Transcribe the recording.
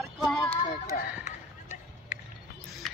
कहाँ फेंका?